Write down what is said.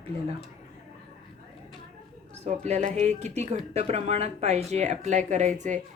आपल्याला. सो आपल्याला हे किती घट्ट प्रमाणात पाहिजे अप्लाय करायचे.